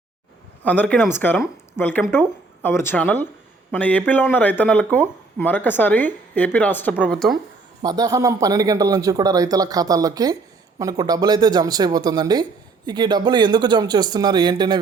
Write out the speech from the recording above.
అందరికీ నమస్కారం. Welcome to our channel. మన ఏపీలో ఉన్న రైతన్నలకు మరొకసారి ఏపీ రాష్ట్ర ప్రభుత్వం మధ్యాహ్నం 12 గంటల నుంచి కూడా రైతుల ఖాతాల్లోకి మనకు డబ్బులు అయితే జమ చేయబోతుందండి. ఇక ఈ డబ్బులు ఎందుకు జమ చేస్తున్నారు, ఏంటనే